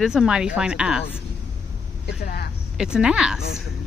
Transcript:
It is a mighty fine ass. It's an ass. It's an ass.